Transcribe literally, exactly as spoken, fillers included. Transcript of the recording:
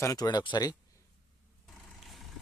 చూడండి ఒకసారి.